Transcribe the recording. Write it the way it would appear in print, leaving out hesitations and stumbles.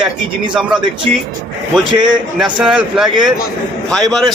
একই জিনিস আমরা দেখছি, বলছে ন্যাশনাল ফ্ল্যাগের ফাইবারের।